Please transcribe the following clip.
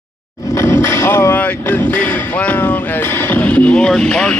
All right, this is Katie the Clown at Dolores Park.